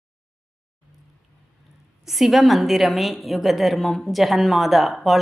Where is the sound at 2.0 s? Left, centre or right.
Centre.